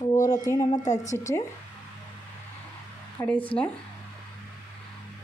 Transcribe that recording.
ஓரத்தையும் நம்ம தைச்சிட்டு கடைசியில்.